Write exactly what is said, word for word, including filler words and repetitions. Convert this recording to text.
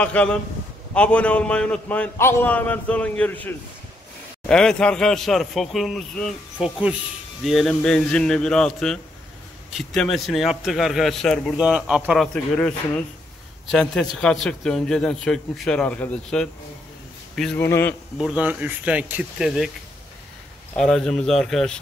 Bakalım. Abone olmayı unutmayın. Allah'a emanet olun. Görüşürüz. Evet arkadaşlar, Focus'umuzun Focus diyelim benzinli bir altı kitlemesini yaptık arkadaşlar. Burada aparatı görüyorsunuz. Sentesi kaçıktı. Önceden sökmüşler arkadaşlar. Biz bunu buradan üstten kilitledik aracımızı arkadaşlar.